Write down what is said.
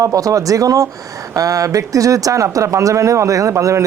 অথবা যে কোনো ব্যক্তি যদি চান আপনারা পাঞ্জাবি আমাদের এখানে পাঞ্জাবি।